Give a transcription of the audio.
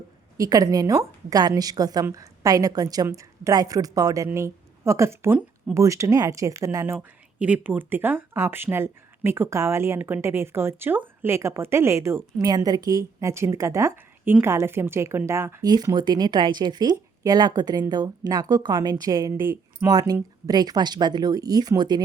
ఇక్కడ నేను గార్నిష్ కోసం పైన కొంచెం డ్రై ఫ్రూట్స్ పౌడర్ని, ఒక స్పూన్ బూస్ట్ని యాడ్ చేస్తున్నాను. ఇవి పూర్తిగా ఆప్షనల్. మీకు కావాలి అనుకుంటే వేసుకోవచ్చు, లేకపోతే లేదు. మీ అందరికీ నచ్చింది కదా? ఇంకా ఆలస్యం చేయకుండా ఈ స్మూతీని ట్రై చేసి ఎలా కుదిరిందో నాకు కామెంట్ చేయండి. మార్నింగ్ బ్రేక్ఫాస్ట్ బదులు ఈ స్మూతీని.